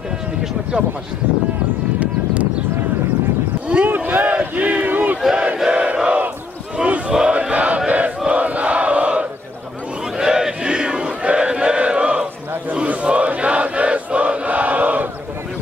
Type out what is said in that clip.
Και θα συνεχίσουμε πιο αποφασιστικά. Ούτε γη ούτε νερό στους φωνιάδες των λαών. Ούτε γη ούτε νερό στους φωνιάδες των λαών.